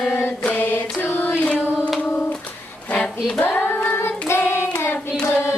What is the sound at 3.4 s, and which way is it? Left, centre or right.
Child singing, left.